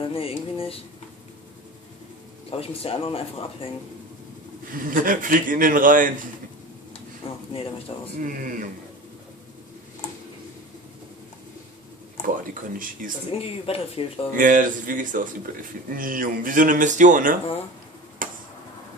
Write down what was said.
Nee, irgendwie nicht. Aber ich muss den anderen einfach abhängen. Flieg in den rein. Ach, nee, da war ich da aus. Boah, die können nicht schießen. Das ist irgendwie wie Battlefield, oder? Ja, das sieht wirklich so aus wie Battlefield. Wie so eine Mission, ne? Ja.